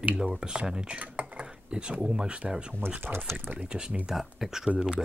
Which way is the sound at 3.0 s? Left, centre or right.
Right.